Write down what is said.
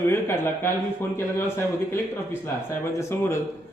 वेळ काढला. काल मी फोन केला तेव्हा साहेब होते कलेक्टर ऑफिसला, साहेबांच्या समोरच.